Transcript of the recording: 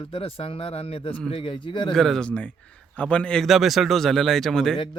तरच सांगणार, अन्यथा स्प्रे घ्यायची गरज नाही. गरजच नाही. आपण एकदा बेसल डोस झालेला आहे याच्यामध्ये. एकदा.